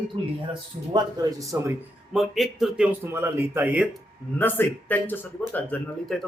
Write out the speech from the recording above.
इथून लिहायला सुरुवात करायची समरी. मग एक तृतीयांश तुम्हाला लिहिता येत नसेल त्यांच्यासाठी बरं का, ज्यांना लिहिता येत.